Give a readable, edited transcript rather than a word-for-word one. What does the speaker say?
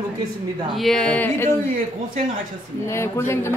먹겠습니다. 예. 이 더위에 고생하셨습니다. 네, 고생 좀.